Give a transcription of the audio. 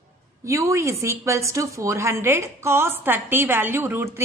U is equals to 400, cos 30 value root 3.